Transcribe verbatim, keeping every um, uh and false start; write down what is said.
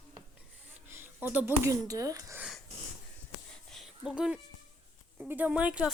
O da bugündü. Bugün bir de Minecraft.